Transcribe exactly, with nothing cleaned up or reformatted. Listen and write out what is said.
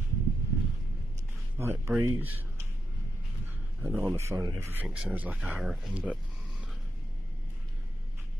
Light breeze. I know on the phone everything sounds like a hurricane, but.